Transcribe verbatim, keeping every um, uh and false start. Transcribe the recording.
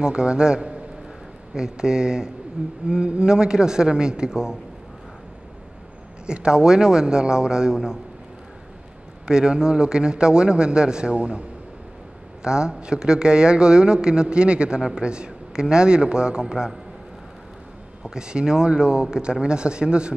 Que vender. Este, no me quiero hacer el místico. Está bueno vender la obra de uno, pero no, lo que no está bueno es venderse a uno. ¿Tá? Yo creo que hay algo de uno que no tiene que tener precio, que nadie lo pueda comprar. Porque si no, lo que terminas haciendo es un